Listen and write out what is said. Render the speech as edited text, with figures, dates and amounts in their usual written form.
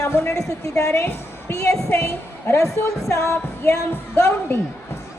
ಮುನ್ನಡೆಸುತ್ತಿದ್ದಾರೆ PSI Rasool Sab M Goundi.